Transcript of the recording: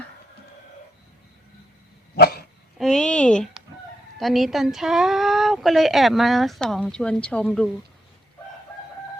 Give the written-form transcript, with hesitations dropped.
เอ้ย ตอนนี้ตอนเช้าก็เลยแอบมาส่องชวนชมดู